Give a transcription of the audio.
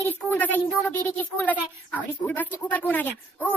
School bus है, इन दोनों baby की स्कूल बस है। और स्कूल बस के ऊपर कौन आ गया? ओ।